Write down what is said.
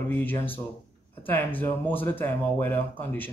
Region. So at times, most of the time, our weather condition.